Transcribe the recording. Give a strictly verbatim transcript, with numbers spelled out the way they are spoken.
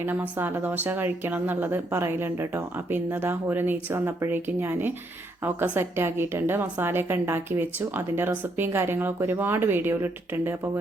മസാല ദോശ കഴിക്കണം എന്നുള്ളത് പറയലുണ്ട് കേട്ടോ. അപ്പോൾ ഇന്നതാ ഒരു നീച്ച് വന്നപ്പോഴേക്കും ഞാൻ ഒക്കെ സെറ്റാക്കിയിട്ടുണ്ട്. മസാലയൊക്കെ ഉണ്ടാക്കി വെച്ചു. അതിന്റെ റെസിപ്പിയും കാര്യങ്ങളൊക്കെ ഒരുപാട് വീഡിയോയിൽ ഇട്ടിട്ടുണ്ട്. അപ്പോൾ.